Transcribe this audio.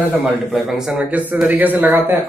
तो multiply function में किस तरीके से लगाते हैं।